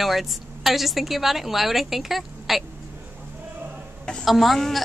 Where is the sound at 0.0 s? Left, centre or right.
Centre.